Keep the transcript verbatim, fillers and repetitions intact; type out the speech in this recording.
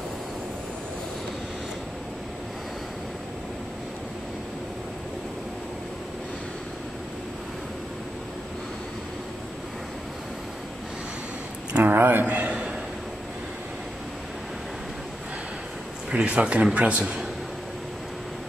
Alright. Pretty fucking impressive.